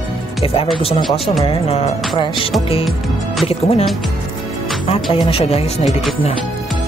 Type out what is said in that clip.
If ever gusto ng customer na fresh, okay, dikit ko muna. At ayan na siya guys, naidikit na.